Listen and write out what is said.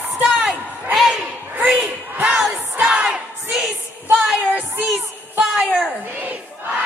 Palestine! Aid free Palestine! Cease fire! Cease fire!